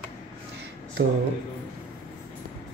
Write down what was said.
तो।